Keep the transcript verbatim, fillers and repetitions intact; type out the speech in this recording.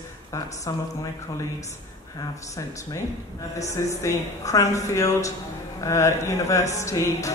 That some of my colleagues have sent me. Uh, this is the Cranfield uh, University.